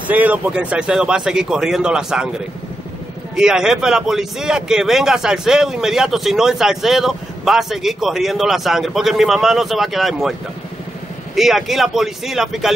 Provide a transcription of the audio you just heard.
Salcedo, porque en Salcedo va a seguir corriendo la sangre. Y al jefe de la policía que venga a Salcedo inmediato, si no en Salcedo va a seguir corriendo la sangre, porque mi mamá no se va a quedar muerta. Y aquí la policía y la fiscalía.